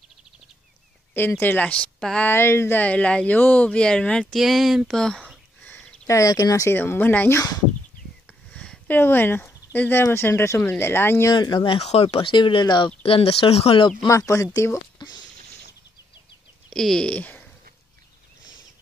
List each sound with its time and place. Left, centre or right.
1.4 s speech: left
2.2 s speech: left
2.8 s speech: centre
4.3 s speech: centre
5.6 s a sound: centre
6.0 s speech: left
6.7 s speech: left
7.3 s speech: left
8.5 s a sound: centre
10.0 s speech: left
11.3 s speech: left
14.0 s speech: left
15.0 s a sound: left
16.7 s speech: centre